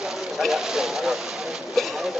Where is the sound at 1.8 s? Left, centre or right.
Centre.